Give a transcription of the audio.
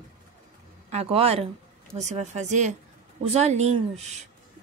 Agora, você vai fazer os olhinhos.